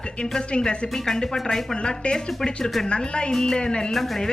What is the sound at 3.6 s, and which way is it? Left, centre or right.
Speech, left.